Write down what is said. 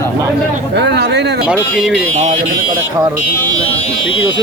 মারুফ কি নিবি রে? খাওয়ার। তুই কি রসুন?